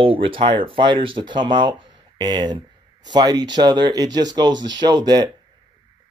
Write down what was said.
Old retired fighters to come out and fight each other. It just goes to show that